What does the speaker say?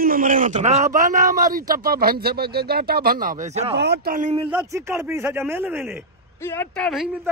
میں مرے ٹپا۔ نہ ابا نہ ماری ٹپا، بھنسیں، ڳاٹا بھنا ویسی۔ ابا آٹا نہیں ملدا، چکڑ پیس جا مل ویندے۔ اے آٹا نہیں ملدا،